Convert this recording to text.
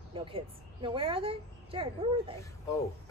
No kids. No, where are they? Jared, where were they? Oh,